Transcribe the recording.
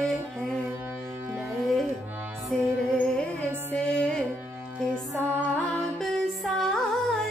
हैं नए सिरे से हिसाब।